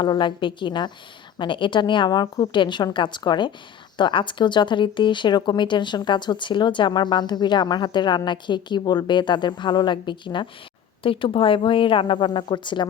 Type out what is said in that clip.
লাগবে কি না, মানে এটা নিয়ে আমার খুব টেনশন কাজ করে। তো আজকেও যথারীতি সেরকমই টেনশন কাজ হচ্ছিল যে আমার বান্ধবীরা আমার হাতে রান্না খেয়ে কি বলবে, তাদের ভালো লাগবে কি না। তো একটু ভয়ে ভয়েই রান্না বান্না করছিলাম।